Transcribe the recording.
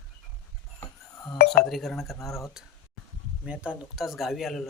सादरीकरण करणार आहोत. मी आता नुकताच गावी आलेलो.